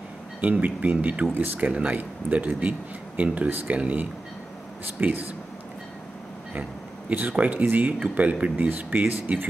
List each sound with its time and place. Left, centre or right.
0.4 s speech: right
7.2 s speech: right